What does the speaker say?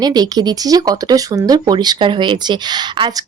দেখিয়ে দিচ্ছি যে কতটা সুন্দর পরিষ্কার হয়েছে। আজ।